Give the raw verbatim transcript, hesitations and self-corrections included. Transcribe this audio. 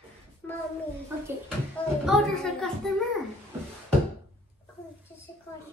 Mommy. Okay. Oh, there's a customer. Oh, just a.